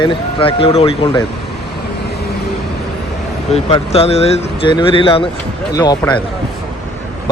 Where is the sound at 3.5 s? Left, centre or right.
Centre.